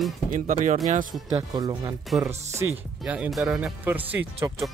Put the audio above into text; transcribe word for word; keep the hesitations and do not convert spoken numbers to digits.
Interiornya sudah golongan bersih ya, interiornya bersih, jok-jok.